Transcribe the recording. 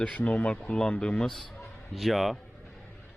Şu normal kullandığımız yağ.